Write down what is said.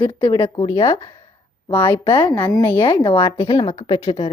உதிர்த்து விடக்கூடிய வாய்ப்பை, நன்மையை இந்த வார்த்தைகள் நமக்கு பெற்றுத்தருது.